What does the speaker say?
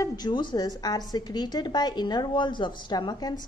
Juices are secreted by inner walls of stomach and